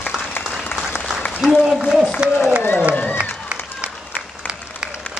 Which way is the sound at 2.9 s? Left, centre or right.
Left.